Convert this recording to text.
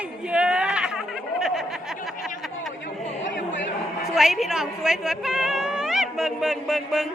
เยอะ สวยพี่น้องสวยสวยป๊าดเบิงเบิงเบิงเบิง